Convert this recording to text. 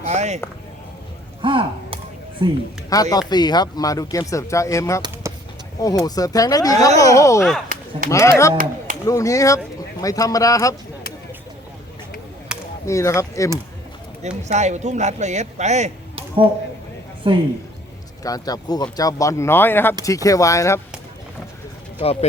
ไป 5-4 5-4ครับ มาดูเกมเสิร์ฟเจ้าเอ็มครับ โอ้โห เสิร์ฟแทงได้ดีครับ โอ้โห มาครับ ลูกนี้ครับ ไม่ธรรมดาครับ นี่แหละครับเอ็ม เอ็มไส้ปทุมรัฐละเอียดไป 6-4 การจับคู่กับเจ้าบอลน้อยนะครับ TKY นะครับ ก็เป็น